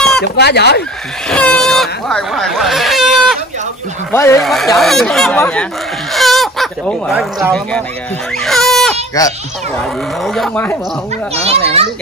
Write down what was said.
Chụp quá giỏi. Quá hay, quá hay, quá hay. Quá gì, quá giỏi gì quá. Uống mà cũng cao lắm á. Dạ gì nó giống máy mà không. Nó này không biết.